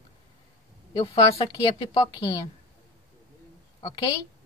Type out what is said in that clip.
Eu faço aqui a pipoquinha, ok?